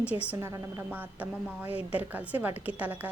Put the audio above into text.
చేస్తున్నారు అన్నమాట. మా అత్తమ్మ మావయ్య ఇద్దరు కలిసి వాటికి తలకాయ.